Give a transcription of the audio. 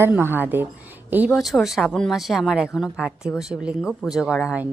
মহাদেব। এই বছর শ্রাবণ মাসে আমার এখনও পার্থিব শিবলিঙ্গ পুজো করা হয়নি।